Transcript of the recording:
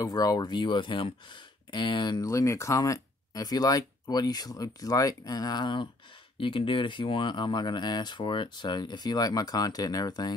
Overall review of him, and leave me a comment if you like what you like, and I don't, you can do it if you want. I'm not going to ask for it. So if you like my content and everything.